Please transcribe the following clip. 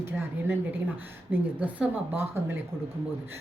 என்னன்னு கேட்டிங்கன்னா, நீங்கள் தசம பாகங்களை கொடுக்கும்போது.